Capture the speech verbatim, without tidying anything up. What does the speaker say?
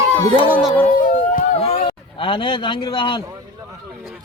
Video বন্ধ কর। আনে জাহাঙ্গীর বাহান।